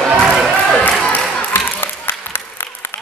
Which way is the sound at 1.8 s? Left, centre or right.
Left.